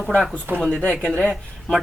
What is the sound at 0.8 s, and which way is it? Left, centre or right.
Speech, centre.